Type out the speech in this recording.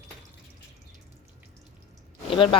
এবার।